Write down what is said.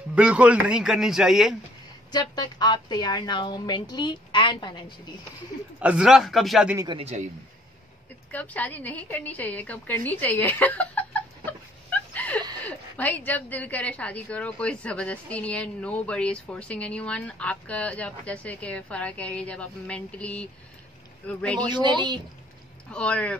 बिल्कुल नहीं करनी चाहिए? जब तक आप तैयार ना हो mentally and financially. Azra, कब शादी नहीं करनी चाहिए? कब शादी नहीं करनी चाहिए, कब करनी चाहिए? भाई जब दिल करे शादी करो, कोई ज़बरदस्ती नहीं है, nobody is forcing anyone. आपका जब, जैसे कि फराह कह रही है, जब आप मेंटली रेडी हो और।